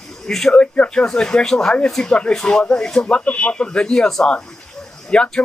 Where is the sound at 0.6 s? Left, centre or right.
Left.